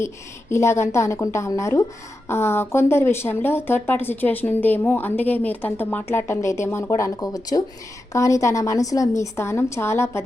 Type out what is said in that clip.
ఇలాగంతా అనుకుంటా ఉన్నారు. కొందరి విషయంలో third party situation ఉందేమో, అందుకే మీరు తనతో మాట్లాడటం లేదేమో అని కూడా అనుకోవచ్చు. కానీ తన మనసులో మీ స్థానం చాలా.